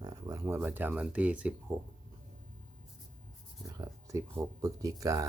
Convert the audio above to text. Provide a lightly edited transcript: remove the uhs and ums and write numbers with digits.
วันงวดประจำวันที่ 16 นะครับ 16 พฤศจิกา